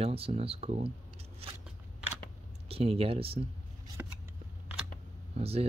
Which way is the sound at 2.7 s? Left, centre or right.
Right.